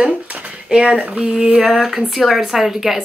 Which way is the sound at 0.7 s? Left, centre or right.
Right.